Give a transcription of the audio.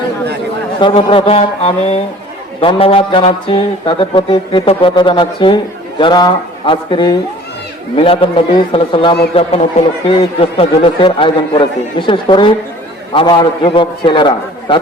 সর্বপ্রথম আমি ধন্যবাদ জানাচ্ছি, তাদের প্রতি কৃতজ্ঞতা জানাচ্ছি যারা আজকের এই মিলাদুন নবী সাল্লাল্লাহু আলাইহি সাল্লাম উদযাপন উপলক্ষে জশ্নে জুলুসের আয়োজন করেছে, বিশেষ করে আমার যুবক ছেলেরা।